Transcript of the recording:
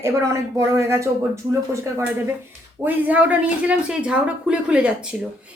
এবার অনেক বড় হয়ে গেছে, ওপর ঝুলো পরিষ্কার করা যাবে। ওই ঝাউটা নিয়েছিলাম, সেই ঝাউটা খুলে খুলে যাচ্ছিলো।